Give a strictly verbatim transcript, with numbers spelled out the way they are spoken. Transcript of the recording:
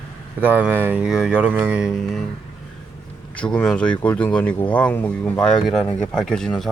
그 다음에 이거 여러 명이 죽으면서 이 골든건이고 화학무기고 마약이라는 게 밝혀지는.